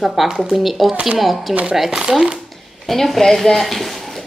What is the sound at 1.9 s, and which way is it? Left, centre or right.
Speech, centre.